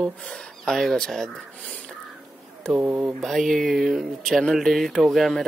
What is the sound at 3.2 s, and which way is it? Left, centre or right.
Speech, centre.